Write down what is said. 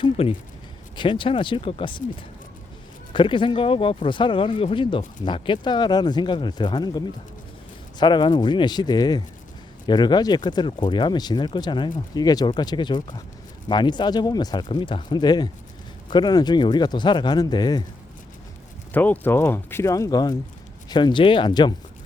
충분히 괜찮아질 것 같습니다. 그렇게 생각하고 앞으로 살아가는 게 훨씬 더 낫겠다라는 생각을 더 하는 겁니다. 살아가는 우리네 시대에 여러 가지의 것들을 고려하며 지낼 거잖아요. 이게 좋을까 저게 좋을까 많이 따져보며 살 겁니다. 근데 그러는 중에 우리가 또 살아가는데 더욱더 필요한 건 현재의 안정.